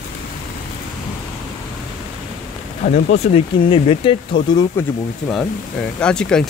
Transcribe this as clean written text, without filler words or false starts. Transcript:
가는 버스도 있긴 있는데 몇 대 더 들어올 건지 모르겠지만, 예, 아직까지.